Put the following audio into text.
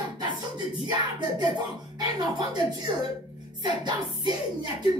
Tentation du diable devant un enfant de Dieu, c'est un signe qu'il